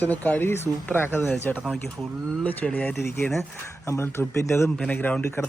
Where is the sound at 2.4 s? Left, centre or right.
Left.